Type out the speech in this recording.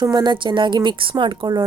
ಮಶ್ರೂಮನ್ನು ಚೆನ್ನಾಗಿ ಮಿಕ್ಸ್ ಮಾಡ್ಕೊಳ್ಳೋಣ.